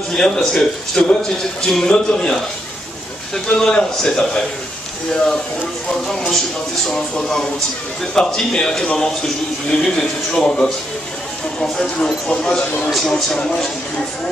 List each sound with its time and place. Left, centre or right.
0.1 s a man's voice: centre
3.4 s a man's voice: centre
6.0 s a man's voice: centre